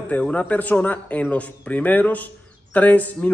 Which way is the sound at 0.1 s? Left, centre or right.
Centre.